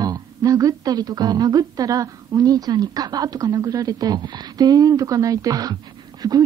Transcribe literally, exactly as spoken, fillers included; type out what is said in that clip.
殴ったりとか、うん、殴ったらお兄ちゃんにガバッとか殴られて、でーんとか泣いて、すごい。